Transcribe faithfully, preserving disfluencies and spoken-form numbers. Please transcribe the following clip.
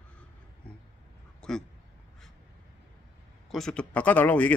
그냥 그래서 또 바꿔달라고 얘기.